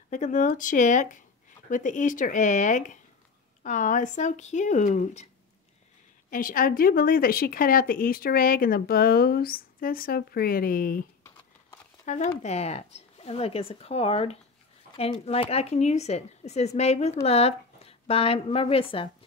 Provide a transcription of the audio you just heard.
Look at the little chick with the Easter egg. Oh, it's so cute. And I do believe that she cut out the Easter egg and the bows. That's so pretty. I love that. And look, it's a card. And like I can use it. It says, Made with Love by Marrisa.